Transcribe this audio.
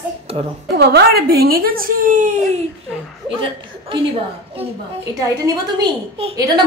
করো। ও বাবা, আরে ভেঙে গেছে। এটা কি নিবা? কি নিবা? এটা এটা নিবা তুমি? এটা না।